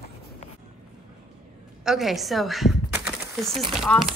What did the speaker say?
Okay, so this is the awesome.